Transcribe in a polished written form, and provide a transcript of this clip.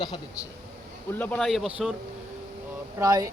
দেখা দিচ্ছে। উল্লাপাড়ায় এবছর প্রায়